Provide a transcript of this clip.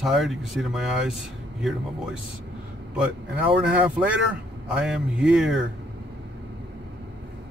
Tired, you can see it in my eyes, you hear it in my voice. But an hour and a half later, I am here.